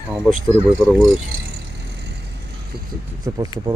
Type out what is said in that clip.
А, бачите, рибою торгують. Це просто.